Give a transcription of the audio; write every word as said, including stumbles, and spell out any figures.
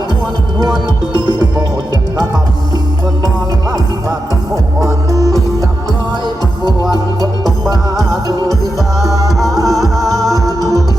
หวนหวน โบเจ็บขาคำส่วนหมอลำปากกันมวนมีดำลอยปวนฝนตกมาสู่ที่สาน